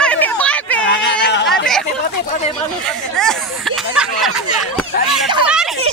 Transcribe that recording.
Ambil. Habis. Habis.